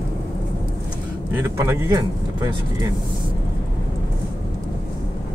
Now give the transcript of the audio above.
Ini depan lagi kan? Depan yang sikit kan?